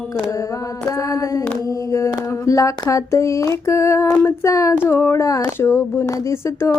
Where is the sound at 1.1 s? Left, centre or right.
Left.